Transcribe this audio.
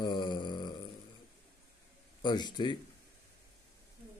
Ajouter.